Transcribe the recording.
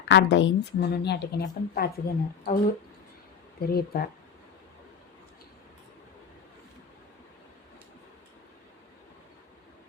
अर्धा इंच, म्हणून या ठिकाणी आपण 5 घेणार आहोत. तर हे पहा.